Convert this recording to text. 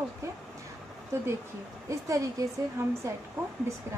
Okay, तो देखिए इस तरीके से हम सेट को डिस्क्राइब।